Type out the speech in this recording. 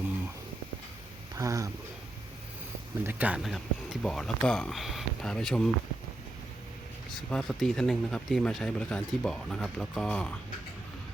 ภาพ บรรยากาศนะครับที่บ่อแล้วก็ พาไปชม สุภาพสตรีท่านหนึ่งนะครับ ที่มาใช้บริการที่บ่อนะครับ แล้วก็